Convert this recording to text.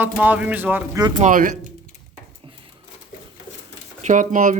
Kağıt mavimiz var. Gök mavi. Kağıt mavi.